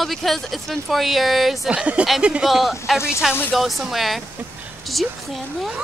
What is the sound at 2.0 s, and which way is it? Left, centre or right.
Speech, centre.